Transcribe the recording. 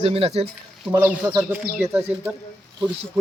जमीन असेल, तुम्हाला ऊसासारखं पीक घ्यायचं असेल तर थोडीशी.